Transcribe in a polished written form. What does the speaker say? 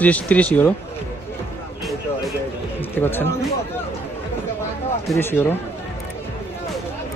30 euro, দেখতে পাচ্ছেন 30 euro.